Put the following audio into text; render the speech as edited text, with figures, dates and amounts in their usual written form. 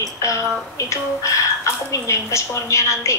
Itu aku pinjam paspornya nanti.